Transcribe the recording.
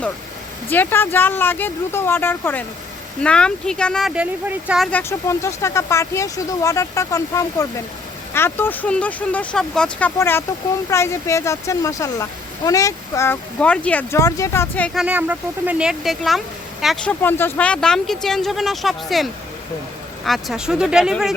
যেটা যার লাগে দ্রুত অর্ডার করেন। নাম, ঠিকানা, ডেলিভারি চার্জ 150 টাকা পাঠিয়ে শুধু অর্ডারটা কনফার্ম করবেন। এত সুন্দর সুন্দর সব গজ কাপড় এত কম প্রাইজে পেয়ে যাচ্ছেন মাসাল্লাহ। অনেক গর্জিয়াস জর্জেট আছে এখানে। আমরা প্রথমে নেট দেখলাম 150। ভাইয়া, দাম কি চেঞ্জ হবে না সব সেম? আচ্ছা, শুধু ডেলিভারি।